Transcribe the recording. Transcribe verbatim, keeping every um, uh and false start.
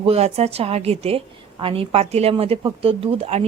गुळाचा चहा घेते आणि पातेल्यामध्ये फक्त दूध आणि.